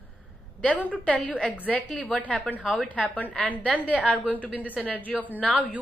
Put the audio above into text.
They're going to tell you exactly what happened, how it happened, and then they are going to be in this energy of now you